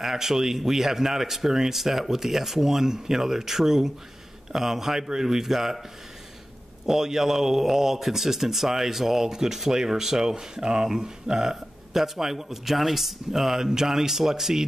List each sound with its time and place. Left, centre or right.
0.0 s speech: centre
6.9 s speech: centre